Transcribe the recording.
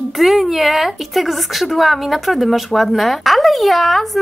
Dynię i tego ze skrzydłami. Naprawdę masz ładne. Ale ja